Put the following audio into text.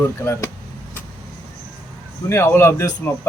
ஒரு கலர். துணி அவ்வளோ அப்படியே சும்மா.